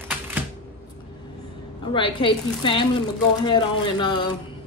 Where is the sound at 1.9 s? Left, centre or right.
Centre.